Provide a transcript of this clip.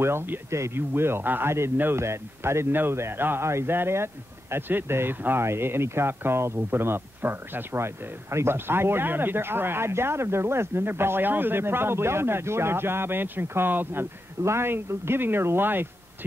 Will? Yeah, Dave, you will. I didn't know that. I didn't know that. All right, is that it? That's it, Dave. All right, any cop calls, we'll put them up first. That's right, Dave. I need some support here. I doubt if they're listening. They're probably all sitting in some They're probably out there doing their job, answering calls, lying, giving their life.